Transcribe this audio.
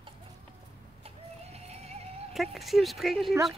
Kijk, ik zie hem springen, zie hem.